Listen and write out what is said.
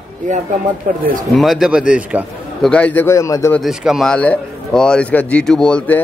ये आपका मध्य प्रदेश का। मध्य प्रदेश का। तो गाइस देखो ये मध्य प्रदेश का माल है और इसका G2 बोलते हैं।